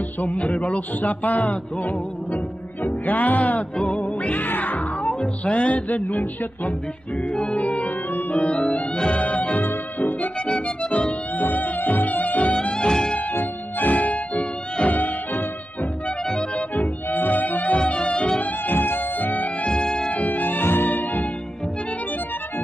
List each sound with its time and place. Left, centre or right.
0.2 s music: left
5.2 s music: left
8.9 s music: left
9.2 s music: left
9.6 s music: left
10.4 s music: left
11.4 s music: left
12.6 s music: left
13.3 s music: left
17.1 s music: left
17.7 s music: left
18.4 s music: left